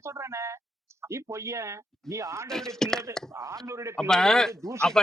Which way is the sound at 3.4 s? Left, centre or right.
Right.